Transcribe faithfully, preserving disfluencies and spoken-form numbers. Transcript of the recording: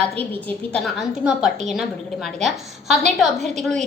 ರಾತ್ರಿ ಬಿಜೆಪಿ ತನ್ನ ಅಂತಿಮ ಪಟ್ಟಿಯನ್ನು ಬಿಡುಗಡೆ ಮಾಡಿದೆ. ಹದಿನೆಂಟು ಅಭ್ಯರ್ಥಿಗಳು.